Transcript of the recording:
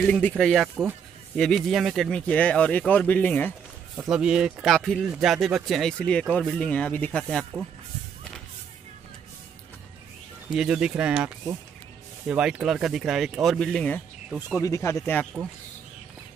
Building दिख रही है आपको, ये भी जीएम एकेडमी की है। और एक और बिल्डिंग है, मतलब ये काफ़ी ज़्यादा बच्चे हैं इसलिए एक और बिल्डिंग है, अभी दिखाते हैं आपको। ये जो दिख रहे हैं आपको, ये वाइट कलर का दिख रहा है, एक और बिल्डिंग है तो उसको भी दिखा देते हैं आपको।